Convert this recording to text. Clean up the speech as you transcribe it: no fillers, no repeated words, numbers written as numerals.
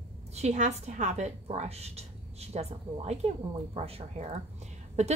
She has to have it brushed. She doesn't like it when we brush her hair. But this